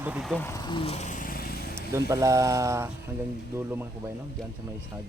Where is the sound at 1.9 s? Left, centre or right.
Centre.